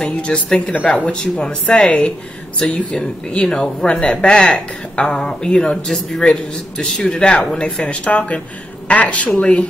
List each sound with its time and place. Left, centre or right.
0.0 s speech: centre
3.0 s speech: centre